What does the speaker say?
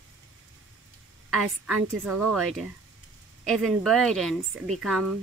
as unto the Lord, even burdens become